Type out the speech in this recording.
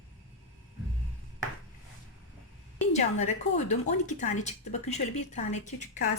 Fincanlara koydum. 12 tane çıktı. Bakın şöyle bir tane küçük kase.